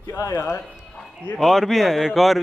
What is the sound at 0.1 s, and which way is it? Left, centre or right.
Speech, left.